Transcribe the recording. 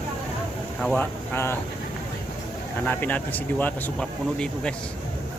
Hanapin natin si Diwata. Super puno dito, guys.